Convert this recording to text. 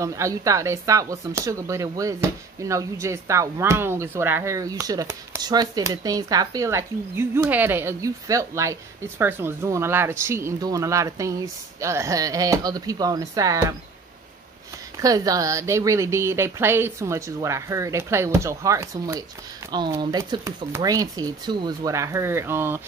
You thought that salt was some sugar, but it wasn't. You know, you just thought wrong is what I heard. You should have trusted the things. I feel like you felt like this person was doing a lot of cheating, doing a lot of things, had other people on the side. Because they really did. They played too much is what I heard. They played with your heart too much. They took you for granted too is what I heard.